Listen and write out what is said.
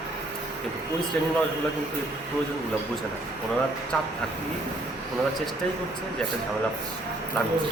কিন্তু ওই শ্রেণীর মানুষগুলো কিন্তু এই প্রয়োজনগুলো বোঝে না। ওনারা আর কি, ওনারা চেষ্টাই করছে যে একটা ঝামেলা লাগুক।